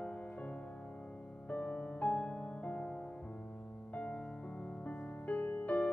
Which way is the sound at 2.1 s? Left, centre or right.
Centre.